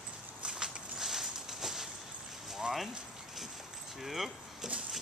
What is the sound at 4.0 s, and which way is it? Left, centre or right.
Speech, centre.